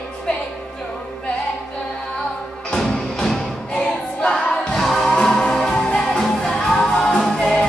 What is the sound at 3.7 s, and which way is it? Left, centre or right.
Choir, centre.